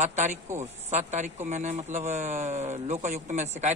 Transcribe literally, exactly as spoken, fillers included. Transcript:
सात तारीख को सात तारीख को मैंने मतलब लोकायुक्त में शिकायत।